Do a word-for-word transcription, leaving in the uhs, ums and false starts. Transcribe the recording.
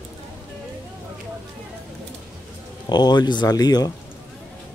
Olhos ali, ó.